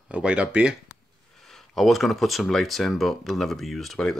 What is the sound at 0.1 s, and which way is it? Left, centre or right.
Speech, centre.